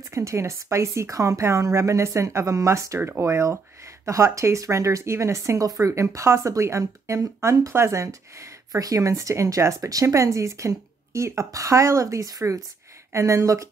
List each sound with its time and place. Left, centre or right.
0.1 s speech: right
5.7 s speech: right
7.7 s speech: right
13.1 s speech: right